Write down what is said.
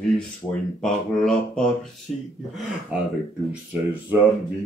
Il soigne par là, par-ci, avec tous ses amis.